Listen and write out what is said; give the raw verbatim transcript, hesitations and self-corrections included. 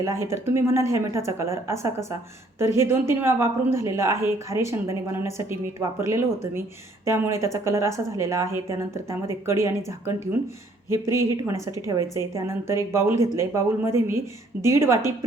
आहे. तर तुम्ही म्हणाल ह्या मिठाचा कलर असा कसा, तर हे दोन तीन वेळा वापरून झालेलं आहे. खारे शेंगदाणे बनवण्यासाठी मीठ वापरलेलं होतं मी, त्यामुळे त्याचा कलर असा झालेला आहे. त्यानंतर त्यामध्ये कडी आणि झाकण ठेवून हे प्री हीट होण्यासाठी ठेवायचं आहे. त्यानंतर एक बाऊल घेतलं आहे, बाऊलमध्ये मी दीड वाटी.